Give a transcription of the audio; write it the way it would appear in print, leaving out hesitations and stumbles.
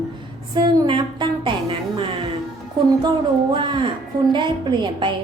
ซึ่งนับตั้งแต่นั้นมา คุณก็รู้ว่าคุณได้เปลี่ยนไป